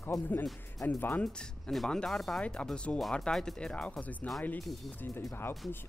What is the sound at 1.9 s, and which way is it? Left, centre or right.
Speech, centre.